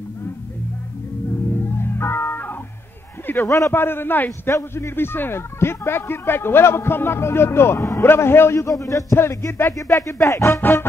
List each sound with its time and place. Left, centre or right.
1.8 s music: left
3.3 s a man's voice: left
3.7 s speech: left
4.5 s speech: left
10.6 s speech: left